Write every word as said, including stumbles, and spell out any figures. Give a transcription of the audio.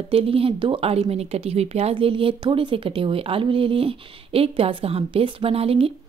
पत्ते लिए हैं, दो आड़ी मैंने कटी हुई प्याज ले ली है, थोड़े से कटे हुए आलू ले लिए हैं। एक प्याज का हम पेस्ट बना लेंगे।